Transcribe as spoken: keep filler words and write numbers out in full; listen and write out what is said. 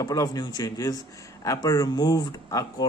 Couple of new changes. Apple removed a